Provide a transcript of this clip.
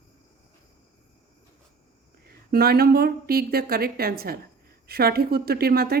9 number, tick the correct answer, সঠিক উত্তরটির মাথায়।